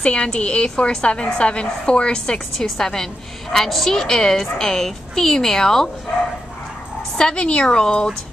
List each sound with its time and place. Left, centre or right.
0.0 s a woman's voice: left
7.2 s a woman's voice: left